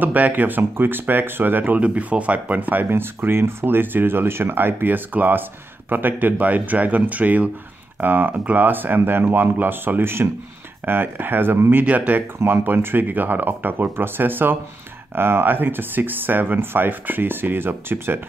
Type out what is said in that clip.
The back you have some quick specs. So as I told you before, 5.5-inch screen, full HD resolution, IPS glass, protected by Dragontrail glass, and then one glass solution. It has a MediaTek 1.3 GHz octa-core processor. I think it's a 6753 series of chipset.